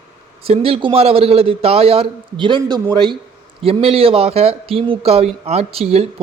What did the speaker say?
செந்தில்குமார் அவர்களது தாயார் 2 முறை எம்எல்ஏவாக திமுகவின் ஆட்சியில்.